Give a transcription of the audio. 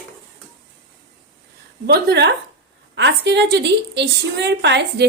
বন্ধুরা, আজকের যদি এই সিমইয়ের পায়েস।